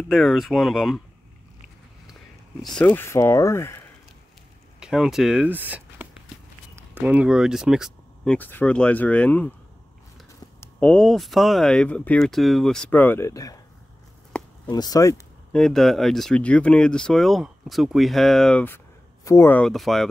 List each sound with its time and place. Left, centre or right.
0.1 s speech: centre
2.6 s speech: centre
4.7 s walk: centre
8.4 s speech: centre
10.6 s speech: centre
14.3 s chop: centre
14.7 s speech: centre
15.5 s speech: centre